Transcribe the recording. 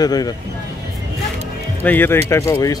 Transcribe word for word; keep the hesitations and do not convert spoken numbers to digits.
दे दो इधर। नहीं ये तो एक टाइप का वही।